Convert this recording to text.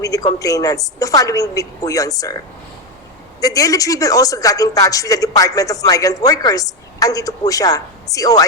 With the complainants. The following week po yon, sir. The Daily Tribune also got in touch with the Department of Migrant Workers. Andito po siya, si OI.